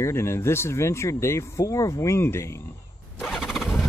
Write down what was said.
And in this adventure, day 4 of Wingding.